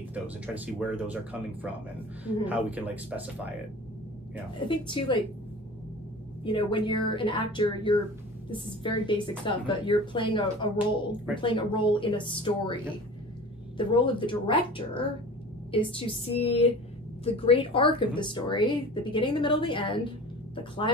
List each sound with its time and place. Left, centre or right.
0.7 s speech: centre
4.6 s speech: centre
6.4 s speech: centre
13.7 s a woman's voice: centre